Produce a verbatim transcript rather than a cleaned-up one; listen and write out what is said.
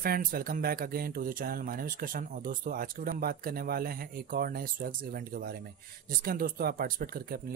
Friends, welcome back again to the channel. My name is Krishan और दोस्तों आज के वीडियो में बात करने वाले हैं एक और नए स्वैग्स इवेंट के बारे में, जिसके अंदर दोस्तों आप पार्टिसिपेट करके अपने।